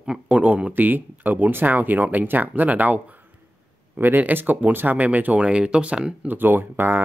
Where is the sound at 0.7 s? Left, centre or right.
Right.